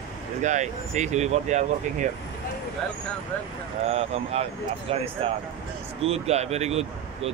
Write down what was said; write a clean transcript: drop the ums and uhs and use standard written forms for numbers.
This guy, see, they are working here. Welcome, welcome. From Afghanistan. It's good guy, very good. Good.